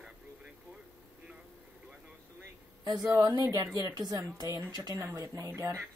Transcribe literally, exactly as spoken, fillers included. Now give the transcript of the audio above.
Ez a néger gyerek az em té-n, csak én nem vagyok néger.